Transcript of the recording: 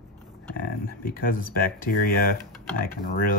And because it's bacteria, I can really